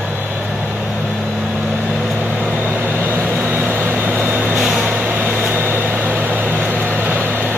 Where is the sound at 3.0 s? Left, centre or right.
Right.